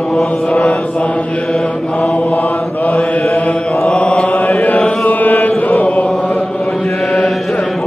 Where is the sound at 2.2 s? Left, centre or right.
Left.